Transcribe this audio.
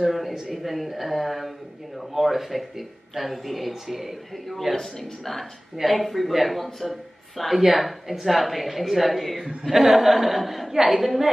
Is even more effective than DHEA. I hope you're all listening to that. Yeah. Everybody wants a flat. Yeah, exactly. Yeah, even men.